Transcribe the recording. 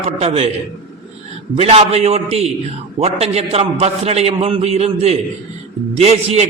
பட்டது. விழாவையொட்டி ஒட்டன்சத்திரம் பஸ் நிலையம் முன்பு இருந்து தேசிய